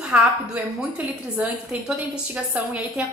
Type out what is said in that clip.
Rápido, é muito eletrizante, tem toda a investigação e aí tem a